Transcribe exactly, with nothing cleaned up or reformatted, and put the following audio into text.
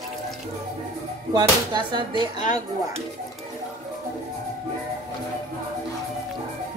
Cuatro tazas de agua.